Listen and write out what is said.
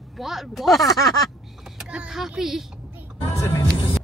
What? What? The puppy.